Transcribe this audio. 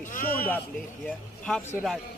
Shoulder blade here, up so that.